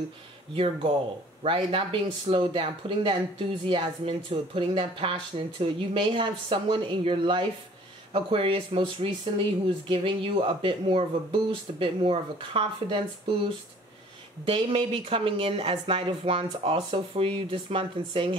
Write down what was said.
your goal, right? Not being slowed down, putting that enthusiasm into it, putting that passion into it. You may have someone in your life, Aquarius, most recently, who's giving you a bit more of a boost, a bit more of a confidence boost. They may be coming in as Knight of Wands also for you this month and saying,